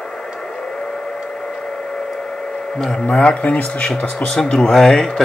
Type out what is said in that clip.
Ne, maják není slyšet, tak zkusím druhý.